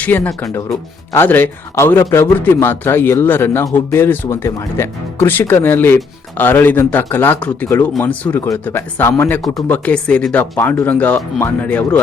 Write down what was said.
ಕೃಷಿಯನ್ನ ಕಂಡವರು. ಆದರೆ ಅವರ ಪ್ರವೃತ್ತಿ ಮಾತ್ರ ಎಲ್ಲರನ್ನ ಹುಬ್ಬೇರಿಸುವಂತೆ ಮಾಡಿದೆ. ಕೃಷಿಕನಲ್ಲಿ ಅರಳಿದಂಥ ಕಲಾಕೃತಿಗಳು ಮನಸೂರುಗೊಳ್ಳುತ್ತವೆ. ಸಾಮಾನ್ಯ ಕುಟುಂಬಕ್ಕೆ ಸೇರಿದ ಪಾಂಡುರಂಗ ಮಾನ್ನಡೆ ಅವರು.